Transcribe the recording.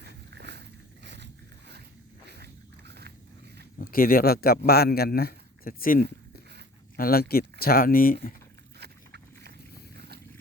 โอเค เดี๋ยวเรากลับบ้านกันนะ เสร็จสิ้น ภารกิจเช้านี้